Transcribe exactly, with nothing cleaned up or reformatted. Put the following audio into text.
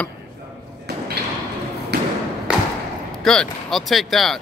Good. I'll take that.